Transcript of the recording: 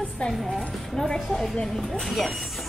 First time here. No record exam, is it? Yes.